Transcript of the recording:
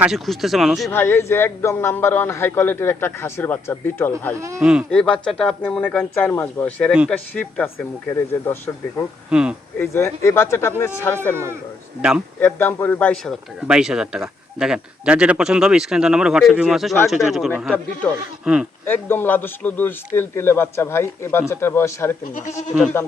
খাসি খুঁজতেছে মানুষ। জি ভাই, এই যে একদম নাম্বার 1 হাই কোয়ালিটির একটা খাসির বাচ্চা বিটল ভাই। এই বাচ্চাটা আপনি মনে করেন 4 মাস বয়স, এর একটা শিফট আছে মুখের, এই যে দর্শক দেখুক। এই যে এই বাচ্চাটা আপনি 4.5 মাস বয়স। দাম? এর দাম পড়বে 22,000 টাকা। 22,000 টাকা। দেখেন, যার যেটা পছন্দ হবে স্ক্রিনে দেওয়া নম্বর হোয়াটসঅ্যাপ ইমো আছে, সরাসরি যোগাযোগ করবেন। একটা বিটল, একদম লাদুস লুদুস তেল তেলে বাচ্চা ভাই। এই বাচ্চাটার বয়স 3.5 মাস, এটার দাম।